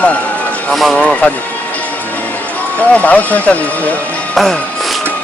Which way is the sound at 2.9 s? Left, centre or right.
Left.